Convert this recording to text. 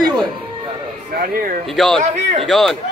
Not here. He gone. Not here. He gone.